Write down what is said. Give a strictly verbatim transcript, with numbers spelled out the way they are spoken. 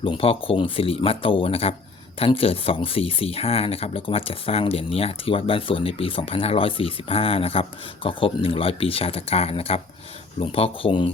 หลวงพ่อคงสิริมะโตนะครับ ท่านเกิด สองสี่สี่ห้า นะครับ แล้วก็มาจัดสร้างเหรียญนี้ที่วัดบ้านสวนในปี สองพันห้าร้อยสี่สิบห้า นะครับ ก็ครบ หนึ่งร้อย ปีชาตการนะครับ หลวงพ่อคง